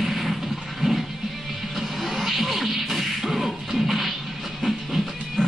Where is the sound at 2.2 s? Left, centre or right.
Centre.